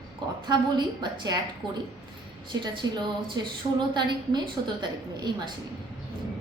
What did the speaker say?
কথা বলি বা চ্যাট করি, সেটা ছিল হচ্ছে 16 তারিখ মে, 17 তারিখ মে, এই মাসেরই।